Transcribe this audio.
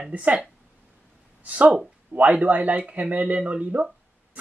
Descent. So, why do I like Gemele no Lilo?